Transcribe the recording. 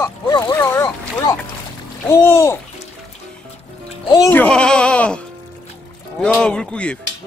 어야, 어야, 어야, 어야. 오! 어우! 야! 야, 물고기.